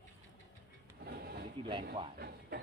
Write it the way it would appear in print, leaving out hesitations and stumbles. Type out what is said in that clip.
อันนี้ที่แรงกว่า